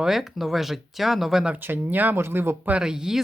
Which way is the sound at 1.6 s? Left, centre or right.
Right.